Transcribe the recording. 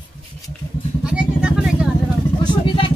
অসুবিধা।